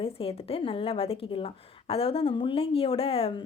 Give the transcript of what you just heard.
சேர்த்துட்டு நல்லா வதக்கிக்கலாம். அதாவது அந்த முள்ளங்கியோட.